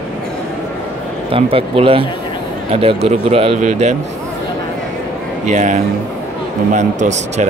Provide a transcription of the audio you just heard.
Tampak pula ada guru-guru Al-Wildan yang memantau secara